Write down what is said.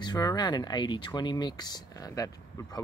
For around an 80-20 mix, that would probably